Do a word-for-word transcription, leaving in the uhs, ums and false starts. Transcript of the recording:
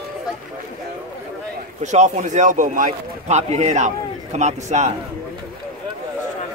Push off on his elbow, Mike. Pop your head out. Come out the side.